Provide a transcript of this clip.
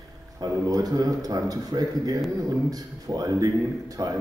Hallo Leute, time to frag again und vor allen Dingen time.